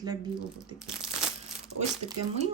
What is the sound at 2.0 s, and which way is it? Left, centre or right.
Speech, centre.